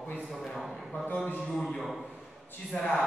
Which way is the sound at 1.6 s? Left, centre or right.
Centre.